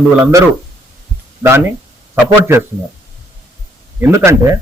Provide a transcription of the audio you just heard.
హిందువులందరూ దాన్ని సపోర్ట్ చేస్తున్నారు. ఎందుకంటే